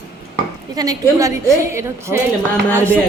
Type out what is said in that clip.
এখানে একটু গুঁড়া দিচ্ছি, এটা হচ্ছে। মারবে।